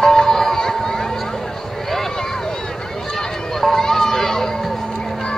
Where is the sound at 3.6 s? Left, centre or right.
Centre.